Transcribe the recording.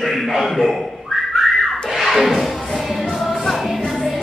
Reinaldo.